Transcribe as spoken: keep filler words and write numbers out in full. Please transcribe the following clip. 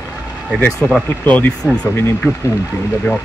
Ed è soprattutto diffuso, quindi in più punti, quindi abbiamo